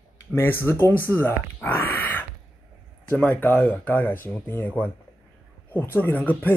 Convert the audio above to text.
美食公式啊！啊，这莫加啊，加起来伤甜的款。哦，这个两个配。